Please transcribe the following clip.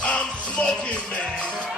I'm smoking, man.